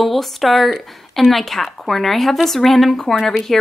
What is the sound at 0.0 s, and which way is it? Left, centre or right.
Speech, centre.